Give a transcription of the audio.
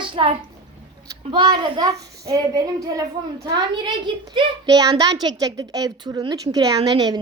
Arkadaşlar, bu arada benim telefonum tamire gitti. Reyhan'dan çekecektik ev turunu çünkü Reyhan'ların evinde.